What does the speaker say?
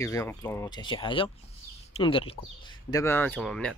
فيهم plan حتى شي حاجة وندير لكم. دابا نتوما من.